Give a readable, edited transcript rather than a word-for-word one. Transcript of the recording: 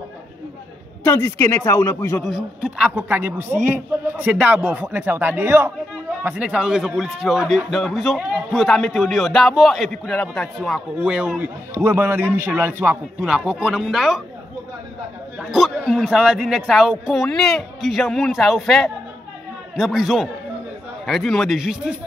Tandiske nèg sa yo nan prizon toujou, tout akò ki ta gen pou siyen, se dabò fòk nèg sa yo ta deyò, paske nèg sa yo rezon politik ki fè yo nan prizon, pou yo ta mete yo deyò dabò, epi kounye a la pou ta siyen yon akò. Ou wè bann André Michel yo al siyen yon akò k tounen akòkò nan mouda yo. Kot moun sa yo a di nèg sa yo konnen kijan moun sa yo fè nan prizon. Sa vle di nou mande jistis.